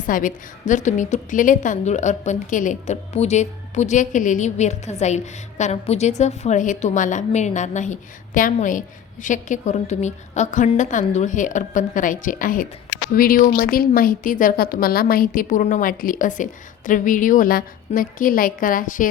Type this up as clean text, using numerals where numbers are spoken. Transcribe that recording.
असावेत. जर तुम्ही तुटलेले तांदूळ अर्पण केले तर पूजा केलेली व्यर्थ जाईल, कारण पूजेचं फळ हे तुम्हाला मिळणार नाही. त्यामुळे शक्य करून तुम्ही अखंड तांदूळ हे अर्पण करायचे आहेत. व्हिडिओमधील माहिती जर का तुम्हाला माहितीपूर्ण वाटली असेल तर व्हिडिओला नक्की लाईक करा, शेअर.